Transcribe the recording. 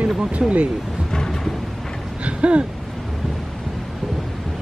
Up on two legs.